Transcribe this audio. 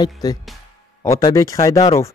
Aytdi. Otabek Haydarov.